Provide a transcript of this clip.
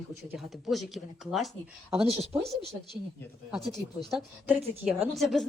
Хочу одягати. Боже, які вони класні. А вони що, з поясом пішли чи ні? Ні, А це твій пояс, так? 30 євро. Ну це без.